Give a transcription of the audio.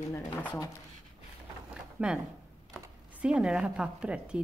Eller så. Men ser ni det här pappret?